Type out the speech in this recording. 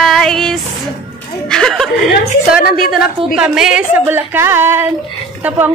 Guys! So, nandito na po kami sa Bulacan. Ito po ang